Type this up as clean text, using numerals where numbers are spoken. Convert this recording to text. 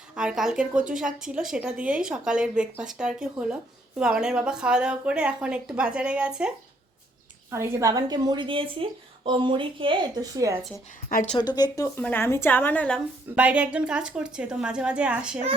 আর কালকের কচু শাক ছিল, সেটা দিয়েই সকালের ব্রেকফাস্টটা আর কি হলো। বাবানের বাবা খাওয়া দাওয়া করে এখন একটু বাজারে গেছে। আর এই যে বাবানকে মুড়ি দিয়েছি, ও মুড়ি খেয়ে তো শুয়ে আছে। আর ছোটকে একটু মানে আমি চা বানালাম, বাইরে একজন কাজ করছে তো মাঝে মাঝে আসে।